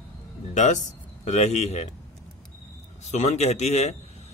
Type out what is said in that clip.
डस रही है। सुमन कहती है।